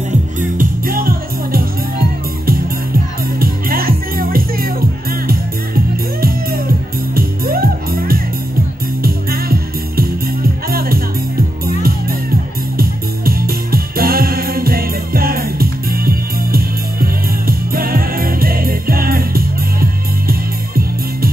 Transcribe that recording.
You all know this one, don't you? I see you, we see you. Woo! Woo! All right. I love this song. Burn, baby, burn. Burn, baby, burn.